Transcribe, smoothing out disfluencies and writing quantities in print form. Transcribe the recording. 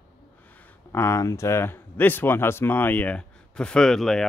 And this one has my preferred layout.